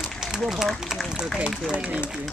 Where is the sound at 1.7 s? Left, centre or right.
Right.